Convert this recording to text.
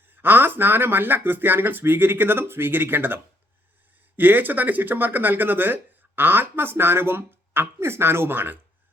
ആ സ്നാനമല്ല ക്രിസ്ത്യാനികൾ സ്വീകരിക്കുന്നതും സ്വീകരിക്കേണ്ടതും. യേശു തന്റെ ശിഷ്യന്മാർക്ക് നൽകുന്നത് ആത്മസ്നാനവും അഗ്നിസ്നാനവുമാണ്.